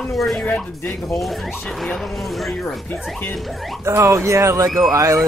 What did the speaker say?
Where you had to dig holes and shit, and the other one was where you were a pizza kid. Oh yeah, Lego Island.